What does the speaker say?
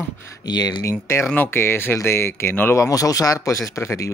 Y el interno, que es el de que no lo vamos a usar, pues es preferible.